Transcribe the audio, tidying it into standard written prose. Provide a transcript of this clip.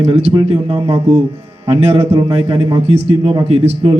Eligibility ఉన్నాం, మాకు అన్ని అర్హతలు ఉన్నాయి, కానీ మాకు ఈ స్కీమ్లో మాకు ఈ లిస్ట్లో.